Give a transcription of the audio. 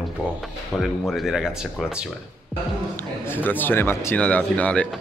Un po' qual è l'umore dei ragazzi a colazione. Situazione mattina della finale.